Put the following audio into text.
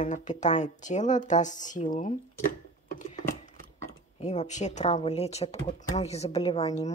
Напитает тело, даст силу. И вообще травы лечат от многих заболеваний.